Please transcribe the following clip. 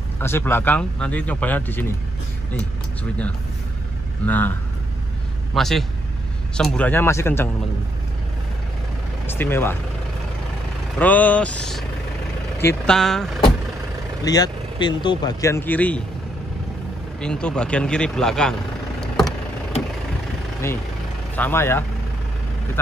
AC belakang nanti cobanya di sini. Nih switchnya. Nah, masih semburannya masih kencang teman-teman. Istimewa. Terus kita lihat pintu bagian kiri. Pintu bagian kiri belakang. Nih, sama ya. Kita